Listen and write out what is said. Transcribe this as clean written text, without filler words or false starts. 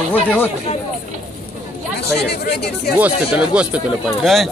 Возле госпиталя. К госпиталю поехали. Да?